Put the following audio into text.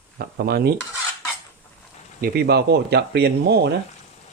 ครับประมาณนี้ เดี๋ยวพี่บ่าวก็จะเปลี่ยนหม้อนะ